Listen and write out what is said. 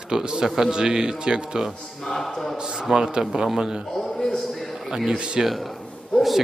Кто сахаджи, те, кто смарта, браманы, они все.